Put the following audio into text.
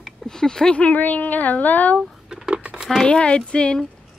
Bring, bring, hello. Hi, Hudson.